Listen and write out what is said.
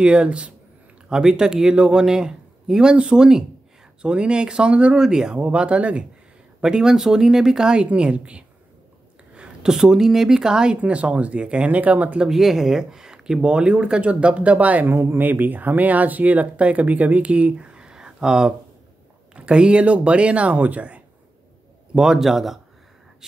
अभी तक ये लोगों ने, इवन सोनी ने एक सॉन्ग ज़रूर दिया, वो बात अलग है, बट इवन सोनी ने भी कहा इतनी हेल्प की, तो सोनी ने भी कहा इतने सॉन्ग्स दिए। कहने का मतलब ये है कि बॉलीवुड का जो दबदबा है, मे बी हमें आज ये लगता है कभी कभी कि कहीं ये लोग बड़े ना हो जाए बहुत ज़्यादा।